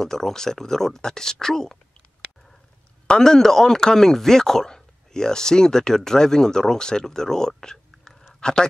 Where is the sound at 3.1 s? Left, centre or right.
Centre.